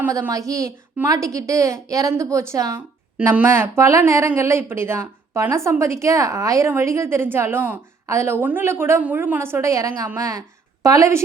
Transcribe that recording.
தாமதமாகி மாட்டிக்கிட்டு இறந்து போச்சாம். நம்ம பல நேரங்களில் இப்படி தான் பணம் சம்பாதிக்க 1000 வழிகள் தெரிஞ்சாலும் அதில் ஒன்றில் கூட முழு மனசோட இறங்காம பல விஷயம்.